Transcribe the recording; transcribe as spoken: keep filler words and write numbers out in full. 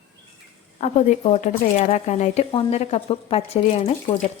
അപ്പോൾ ഇത് ഓട്ടട തയ്യാറാക്കാനായിട്ട് ഒന്നര കപ്പ് പച്ചരിയാണ് കുതിർത്ത്.